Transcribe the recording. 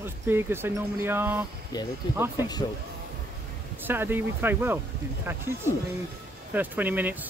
As big as they normally are. Yeah, they do look quite short. Saturday we played well in patches. I mean, first 20 minutes.